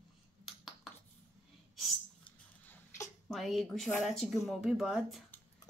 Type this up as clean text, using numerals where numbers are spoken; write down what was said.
ما یه گوشواره چی گموبی باید.